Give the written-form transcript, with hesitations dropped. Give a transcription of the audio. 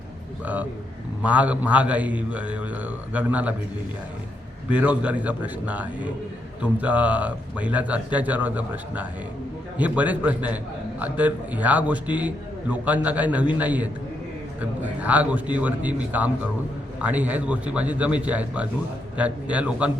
महागाई गगनाला भिडलेली आहे, बेरोजगारीचा प्रश्न आहे, तुमचा महिलाचा अत्याचाराचा प्रश्न आहे, हे बरेच प्रश्न आहे. तर ह्या गोष्टी लोकांना काही नवीन नाही आहेत. तर ह्या गोष्टीवरती मी काम करून आणि ह्याच गोष्टी माझी जमेची आहेत बाजू त्या त्या लोकां.